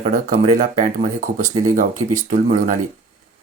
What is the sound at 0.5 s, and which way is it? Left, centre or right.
Speech, right.